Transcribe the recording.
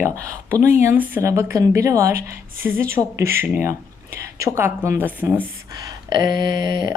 Bunun yanı sıra bakın biri var, sizi çok düşünüyor. Çok aklındasınız.